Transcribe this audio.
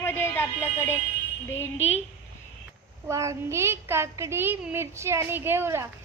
मध्ये आहेत आपल्याकडे भेंडी, वांगी, काकडी, मिरची आणि घेवडा.